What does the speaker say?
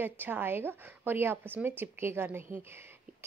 अच्छा आएगा और ये आपस में चिपकेगा नहीं।